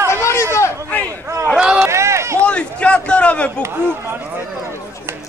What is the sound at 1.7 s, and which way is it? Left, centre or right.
Run, right.